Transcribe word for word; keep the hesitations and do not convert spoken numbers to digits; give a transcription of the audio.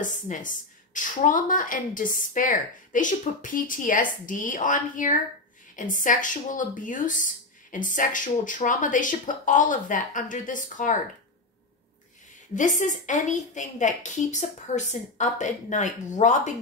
Hopelessness, trauma, and despair. They should put P T S D on here, and sexual abuse and sexual trauma. They should put all of that under this card. This is anything that keeps a person up at night, robbing